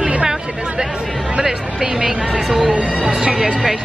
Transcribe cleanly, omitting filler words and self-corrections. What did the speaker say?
About it, whether it's the theming, 'cause it's all studios creation.